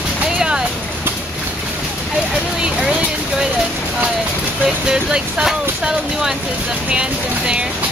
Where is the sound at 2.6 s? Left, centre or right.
Centre.